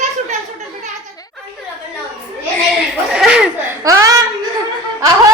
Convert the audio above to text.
अहो.